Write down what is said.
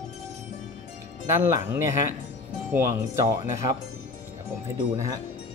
ด้านหลังเนี่ยฮะห่วงเจาะนะครับเดี๋ยวผมให้ดูนะฮะ